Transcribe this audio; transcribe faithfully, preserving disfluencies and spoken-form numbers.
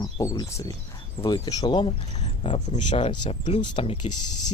Полуліцеві великі шоломи е, поміщаються, плюс там якісь.